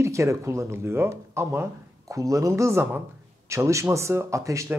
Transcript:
Bir kere kullanılıyor ama kullanıldığı zaman çalışması, ateşleme